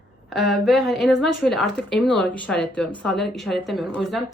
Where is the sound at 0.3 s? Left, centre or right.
Centre.